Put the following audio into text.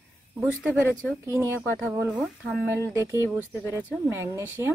বুঝতে পেরেছো কি নিয়ে কথা বলবো, থাম্বনেল দেখেই বুঝতে পেরেছো, ম্যাগনেসিয়াম।